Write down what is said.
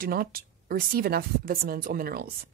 do not receive enough vitamins or minerals.